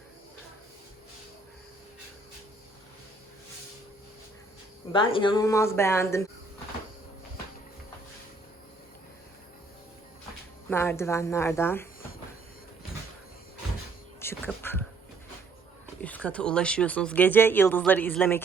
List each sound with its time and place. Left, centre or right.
4.9 s speech: centre
10.7 s speech: centre
14.2 s whispering: centre
16.0 s speech: centre